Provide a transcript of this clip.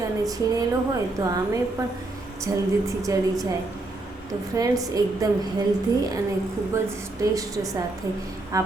અને છીણેલો હોય તો આમે પણ જલ્દીથી ચડી જાય. તો ફ્રેન્ડ્સ, એકદમ હેલ્ધી અને ખૂબ જ ટેસ્ટ સાથે.